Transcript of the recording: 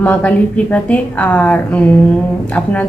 মা কালীর কৃপাতে। আর আপনাদের।